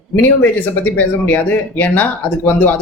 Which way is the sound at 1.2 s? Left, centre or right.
Left.